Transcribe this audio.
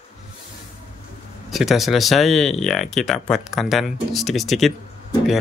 Sudah selesai ya, kita buat konten sedikit-sedikit biar.